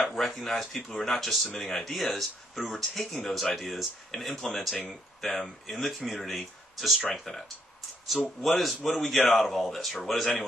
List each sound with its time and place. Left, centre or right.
0.0 s speech: centre
8.4 s speech: centre